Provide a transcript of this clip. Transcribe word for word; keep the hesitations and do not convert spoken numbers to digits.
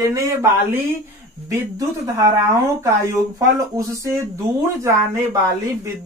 लेने वाली विद्युत धाराओं का योगफल उससे दूर जाने वाली विद्युत।